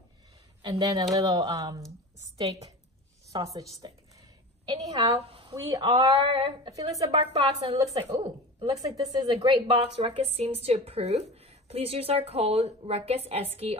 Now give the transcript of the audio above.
And then a little steak, sausage stick. Anyhow, we are Felix the BarkBox, and it looks like, oh, it looks like this is a great box. Ruckus seems to approve. Please use our code RuckusEsky,